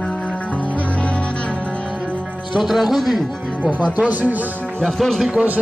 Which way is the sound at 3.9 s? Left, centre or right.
Right.